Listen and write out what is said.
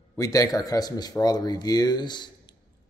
We thank our customers for all the reviews.